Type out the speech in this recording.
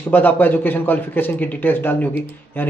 उसके बाद आपको एजुकेशन क्वालिफिकेशन की डिटेल्स डालनी होगी, यानी।